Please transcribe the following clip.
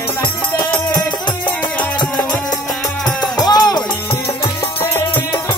ओ।